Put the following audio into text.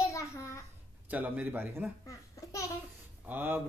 रहा। चलो मेरी बारी है ना। अब।